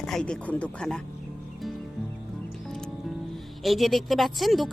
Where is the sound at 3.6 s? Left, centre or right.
Centre.